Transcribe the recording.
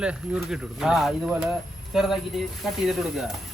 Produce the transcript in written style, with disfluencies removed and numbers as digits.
ഞുറുക്കിയിട്ട് കൊടുക്കും. ആ, ഇതുപോലെ ചെറുതാക്കിയിട്ട് കട്ട് ചെയ്തിട്ട് കൊടുക്കുക.